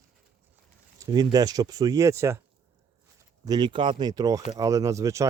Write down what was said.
Він дещо псується, делікатний трохи, але надзвичайно.